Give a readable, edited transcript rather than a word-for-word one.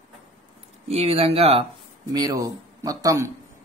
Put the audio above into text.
ఈ విధంగా మీరు మొత్తం.